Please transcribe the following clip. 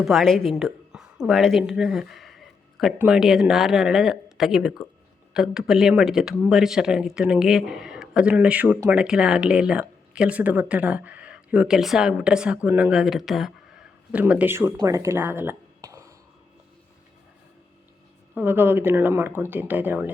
ಬಾಳೆ ದಿಂಡು. ಬಾಳೆ ದಿಂಡನ್ನ ಕಟ್ ಮಾಡಿ ಅದು ನಾರು ನಾರೆಲ್ಲ ತೆಗಿಬೇಕು. ತೆಗ್ದು ಪಲ್ಯ ಮಾಡಿದ್ದೆ, ತುಂಬಾ ಚೆನ್ನಾಗಿತ್ತು. ನನಗೆ ಅದನ್ನೆಲ್ಲ ಶೂಟ್ ಮಾಡೋಕ್ಕೆಲ್ಲ ಆಗಲೇ ಇಲ್ಲ, ಕೆಲಸದ ಒತ್ತಡ. ಇವಾಗ ಕೆಲಸ ಆಗಿಬಿಟ್ರೆ ಸಾಕು ಅನ್ನೋಂಗಾಗಿರುತ್ತೆ, ಅದ್ರ ಮಧ್ಯೆ ಶೂಟ್ ಮಾಡೋಕ್ಕೆಲ್ಲ ಆಗೋಲ್ಲ. ಅವಾಗವಾಗ ಇದನ್ನೆಲ್ಲ ಮಾಡ್ಕೊಂಡು ತಿಂತಾಯಿದ್ರೆ ಒಳ್ಳೆಯದು.